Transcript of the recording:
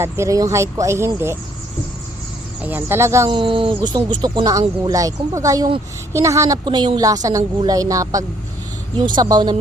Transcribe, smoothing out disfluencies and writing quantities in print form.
Pero yung height ko ay hindi. Ayan, talagang gustong gusto ko na ang gulay. Kumbaga yung hinahanap ko na yung lasa ng gulay na pag yung sabaw na.